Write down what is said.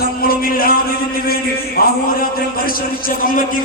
ില്ലാതെ ഇതിനു വേണ്ടി അഹോരാത്രം പരിശ്രമിച്ച കമ്മിറ്റി.